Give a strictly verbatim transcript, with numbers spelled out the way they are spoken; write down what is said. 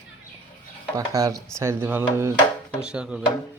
পাখার সাইড দিয়ে ভালোভাবে পরিষ্কার করবেন।